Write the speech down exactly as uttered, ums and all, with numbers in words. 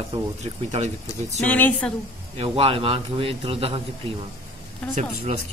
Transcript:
Tre quintali di protezione. Me l'hai messa tu. È uguale, ma anche te l'ho dato anche prima. Sempre sulla schiena.